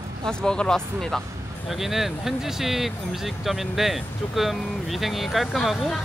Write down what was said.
다시 먹으러 왔습니다. 여기는 현지식 음식점인데 조금 위생이 깔끔하고.